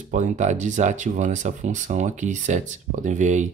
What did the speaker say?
Podem estar desativando essa função aqui, certo? Vocês podem ver aí.